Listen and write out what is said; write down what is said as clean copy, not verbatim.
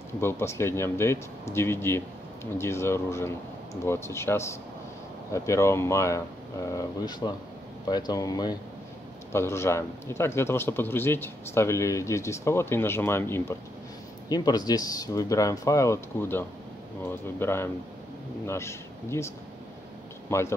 Был последний апдейт DVD, диск загружен. Вот сейчас 1 мая вышло, поэтому мы подгружаем. Итак, для того, чтобы подгрузить, вставили диск дисковод и нажимаем импорт. Импорт, здесь выбираем файл откуда. Вот, выбираем наш диск. Тут Мальта.